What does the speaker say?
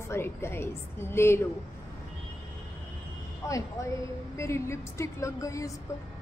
For it guys, ले लो। ओए ओए, मेरी लिपस्टिक लग गई इस पर।